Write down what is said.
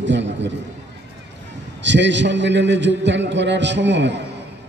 যোগদান করি। সেই সম্মেলনে যোগদান করার সময়।